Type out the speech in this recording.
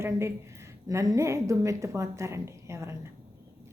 నన్నే దుమ్మెత్తిపోతారండి ఎవరన్నా.